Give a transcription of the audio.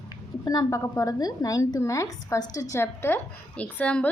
இப்போ நான் பார்க்க போகிறது ninth maths first chapter example.